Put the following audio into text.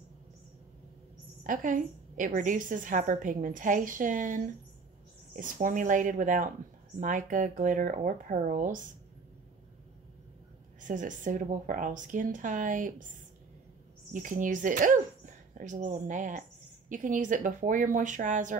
Okay. It reduces hyperpigmentation. It's formulated without mica, glitter, or pearls. It says it's suitable for all skin types. You can use it. Ooh, there's a little gnat. You can use it before your moisturizer.